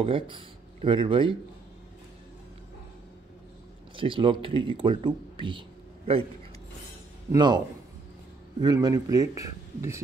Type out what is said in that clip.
X divided by 6 log 3 equal to P, right? Now we will manipulate this.